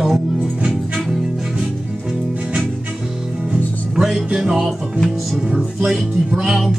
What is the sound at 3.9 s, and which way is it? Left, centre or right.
Music, centre.